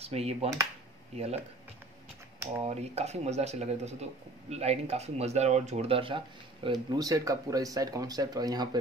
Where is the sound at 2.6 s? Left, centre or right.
Right.